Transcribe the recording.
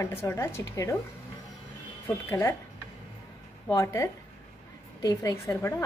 వంట సోడా చిటికెడు, food colour, water, tea ఫ్రైకి సరిపడా.